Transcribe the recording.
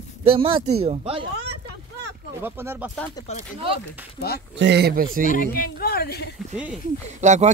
De más, tío. Vaya. No, tampoco. Le voy a poner bastante para que engorde. ¿Va? Sí, pues sí. Para que engorde. Sí. La cual